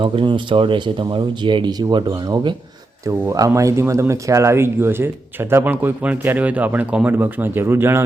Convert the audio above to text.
નોકરીનું સ્થળ રહેશે તમારું જીઆઈડીસી વઢવાણ. ઓકે, તો આ માહિતીમાં તમને ખ્યાલ આવી ગયો છે. છતાં પણ કોઈ પણ ક્યારે હોય તો આપણે કોમેન્ટ બોક્સમાં જરૂર જણાવજો.